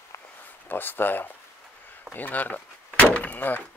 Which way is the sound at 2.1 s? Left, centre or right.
Left.